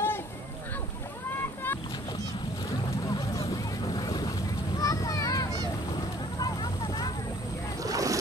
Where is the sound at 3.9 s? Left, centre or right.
Left.